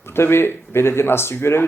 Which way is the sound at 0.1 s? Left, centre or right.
Left.